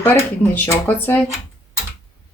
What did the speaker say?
Перехідничок оцей.